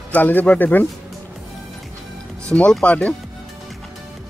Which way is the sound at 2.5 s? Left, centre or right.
Centre.